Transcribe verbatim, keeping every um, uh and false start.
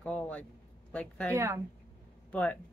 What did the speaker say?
Like, leg thing. Yeah. But.